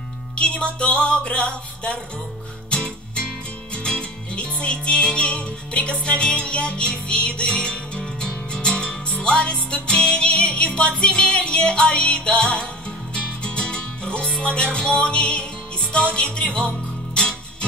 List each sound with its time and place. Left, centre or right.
0.4 s music: left